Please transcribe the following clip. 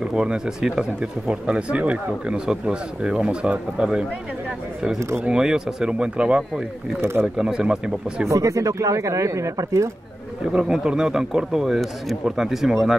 El jugador necesita sentirse fortalecido y creo que nosotros vamos a tratar de ser recíprocos con ellos, hacer un buen trabajo y tratar de quedarnos el más tiempo posible. ¿Sigue siendo clave ganar el primer partido? Yo creo que un torneo tan corto es importantísimo ganar.